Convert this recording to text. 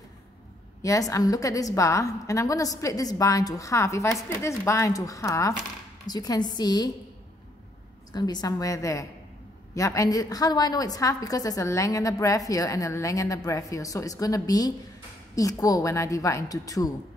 Yes, I'm look at this bar, and I'm going to split this bar into half. If I split this bar into half, as you can see, it's going to be somewhere there. Yep, and how do I know it's half? Because there's a length and a breadth here and a length and a breadth here. So it's going to be equal when I divide into two.